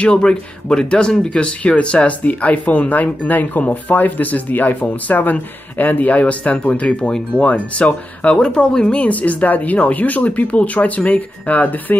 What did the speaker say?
Jailbreak, but it doesn't, because here it says the iPhone 9.5, this is the iPhone 7, and the iOS 10.3.1. So what it probably means is that, you know, usually people try to make the